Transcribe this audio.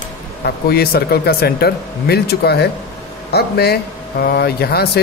आपको ये सर्कल का सेंटर मिल चुका है। अब मैं यहाँ से।